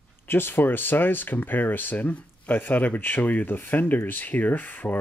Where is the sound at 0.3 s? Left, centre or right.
Left.